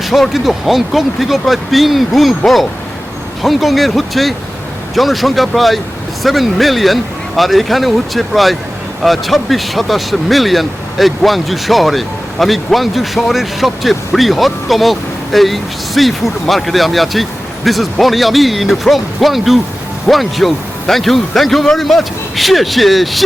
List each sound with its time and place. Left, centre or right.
0.0 s speech: centre